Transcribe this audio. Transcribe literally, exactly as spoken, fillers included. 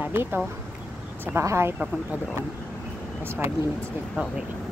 Dito, sa bahay, papunta doon. Tapos five minutes din pa uwi.